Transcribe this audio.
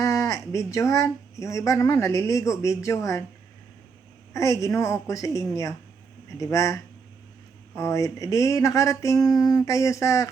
Videohan. Yung iba naman naliligo, videohan. Ay, Ginoo ko sa inyo. Di ba? O, di nakarating kayo sa